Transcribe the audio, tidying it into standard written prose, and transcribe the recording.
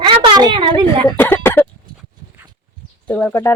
പറയണം, അതില്ല. തൂവൽക്കൊട്ടാരം.